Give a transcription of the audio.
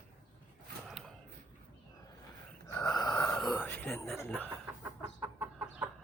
Oh, silang tatlo.